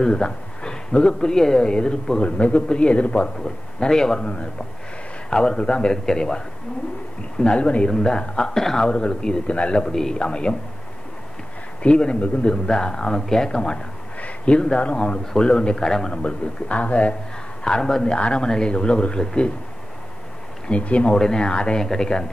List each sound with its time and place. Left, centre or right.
0.0 s a man's voice: centre
3.4 s a man's voice: centre
11.8 s a man's voice: left
14.2 s a sound: left
14.8 s a man's voice: left
17.6 s speech: centre
18.1 s speech: left
20.6 s speech: left
21.1 s a man's voice: centre